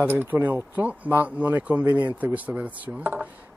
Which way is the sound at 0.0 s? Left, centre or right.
Right.